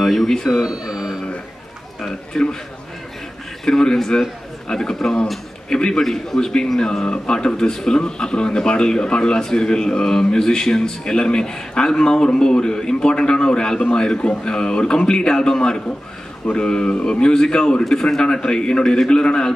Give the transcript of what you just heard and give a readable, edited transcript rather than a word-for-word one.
யோகி sir, Thirumurugan sir, அதுக்கப்புறம் everybody who's been part of this film. அப்புறம் இந்த பாடலாசிரியர்கள், மியூசிஷியன்ஸ் எல்லாருமே. ஆல்பமாகவும் ரொம்ப ஒரு இம்பார்ட்டண்ட்டான ஒரு ஆல்பமாக இருக்கும். ஒரு கம்ப்ளீட் ஆல்பமாக இருக்கும். ஒரு மியூசிக்காக ஒரு டிஃப்ரெண்ட்டான ட்ரை. என்னுடைய ரெகுலரான.